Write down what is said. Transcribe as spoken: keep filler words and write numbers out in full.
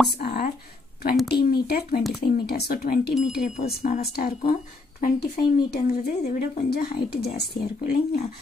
Are twenty meter, twenty five meter. So twenty meter எப்போது ஸ்மாலஸ்ட்டாக இருக்கும். Twenty five மீட்டருங்கிறது இதை விட கொஞ்சம் ஹைட்டு ஜாஸ்தியாக இருக்கும் இல்லைங்களா?